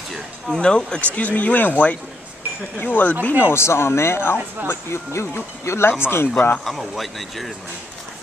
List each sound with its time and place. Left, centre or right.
0.5 s speech: centre
1.1 s speech: left
6.6 s speech: centre